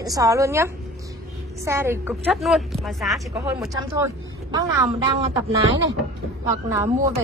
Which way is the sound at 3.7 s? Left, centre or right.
Centre.